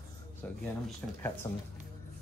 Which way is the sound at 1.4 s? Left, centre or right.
Centre.